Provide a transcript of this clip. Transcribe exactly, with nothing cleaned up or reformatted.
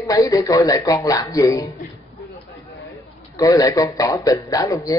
Mấy để coi lại con làm gì, coi lại con tỏ tình đá luôn nhé.